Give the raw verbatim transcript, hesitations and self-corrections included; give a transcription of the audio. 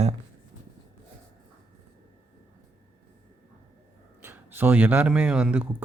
So எல்லாருமே வந்து cook.